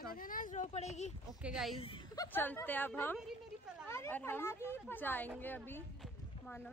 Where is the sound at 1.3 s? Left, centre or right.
Centre.